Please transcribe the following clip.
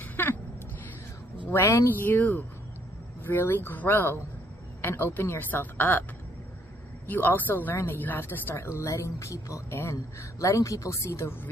When you really grow and open yourself up, you also learn that you have to start letting people in, letting people see the